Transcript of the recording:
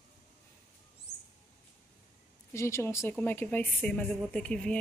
Gente, eu não sei como é que vai ser, mas eu vou ter que vir.